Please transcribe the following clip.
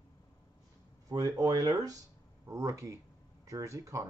For the Oilers, rookie jersey, Connor.